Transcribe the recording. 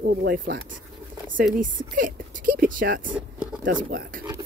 All the way flat. So the skip to keep it shut doesn't work.